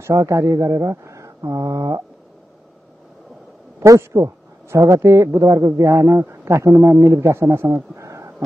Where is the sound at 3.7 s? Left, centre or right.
Right.